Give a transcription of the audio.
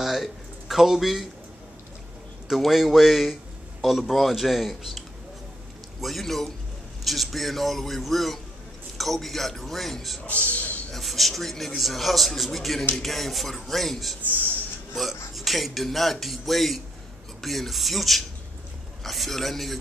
Alright, Kobe, Dwyane Wade, or LeBron James? Well, you know, just being all the way real, Kobe got the rings. And for street niggas and hustlers, we get in the game for the rings. But you can't deny D Wade of being the future. I feel that nigga.